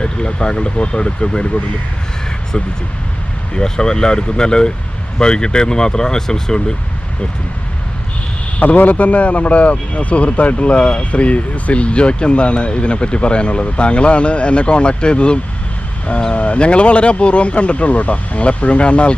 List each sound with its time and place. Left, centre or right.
0.0 s speech: left
3.5 s speech: centre
8.6 s speech: left